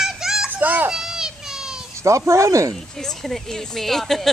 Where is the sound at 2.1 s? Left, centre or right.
Right.